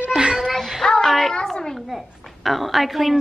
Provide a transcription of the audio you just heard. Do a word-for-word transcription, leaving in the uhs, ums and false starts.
I also make this. Oh, I cleaned.